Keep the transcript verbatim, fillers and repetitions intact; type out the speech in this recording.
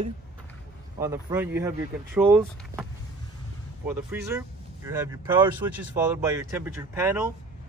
On the front, you have your controls for the freezer. You have your power switches followed by your temperature panel.